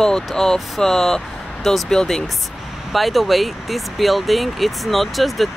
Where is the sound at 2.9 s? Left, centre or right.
Centre.